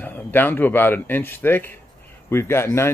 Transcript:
Down to about an inch thick. We've got 9.